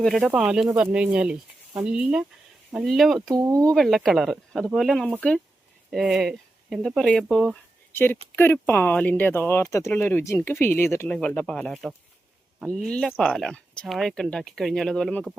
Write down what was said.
ഇവരുടെ പാലെന്ന് പറഞ്ഞു കഴിഞ്ഞാൽ നല്ല നല്ല തൂവെള്ള കളറ്. അതുപോലെ നമുക്ക് എന്താ പറയുക, ഇപ്പോൾ ശരിക്കൊരു പാലിന്റെ യഥാർത്ഥത്തിലുള്ള രുചി എനിക്ക് ഫീൽ ചെയ്തിട്ടുള്ള ഇവളുടെ പാലാട്ടോ. നല്ല പാലാണ്. ചായയൊക്കെ ഉണ്ടാക്കി കഴിഞ്ഞാൽ അതുപോലെ നമുക്ക്.